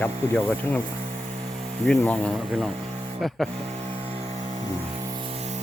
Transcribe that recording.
จับผู้เดียวก็ถึง วิ่นมองนะพี่น้อง